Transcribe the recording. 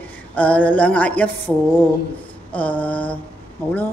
兩壓一負，冇咯。